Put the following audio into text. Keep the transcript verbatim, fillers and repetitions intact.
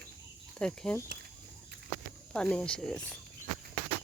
দেখেন পানি এসে গেছে।